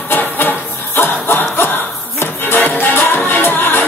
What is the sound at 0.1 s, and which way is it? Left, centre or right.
Music, left.